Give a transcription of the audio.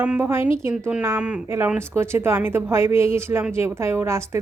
আরম্ভ হয়নি, কিন্তু নাম অ্যানাউন্স করছে। তো আমি তো ভয় পেয়ে গেছিলাম যে কোথায় ওর আসতে।